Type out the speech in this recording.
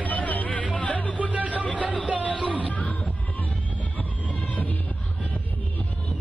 తెలుగుదేశం జెండాను.